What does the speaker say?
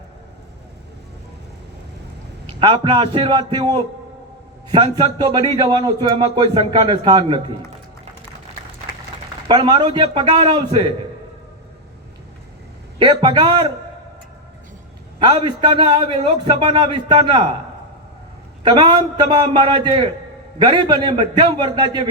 આપના આશીર્વાદથી હું સંસદ તો બની જવાનો છું, એમાં કોઈ શંકાને સ્થાન નથી. પણ મારો જે પગાર આવશે એ પગાર આ વિસ્તારના, આ લોકસભાના વિસ્તારના તમામ તમામ મારા જે ગરીબ અને મધ્યમ વર્ગના જે